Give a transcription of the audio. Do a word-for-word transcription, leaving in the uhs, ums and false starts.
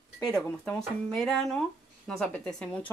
Pero como estamos en verano, nos apetece mucho.